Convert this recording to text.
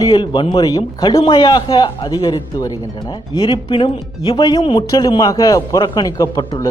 பாலியல் வன்முறையும் கடுமையாக அதிகரித்து வருகின்றன. இருப்பினும் இவையும் முற்றிலுமாக புறக்கணிக்கப்பட்டுள்ளது.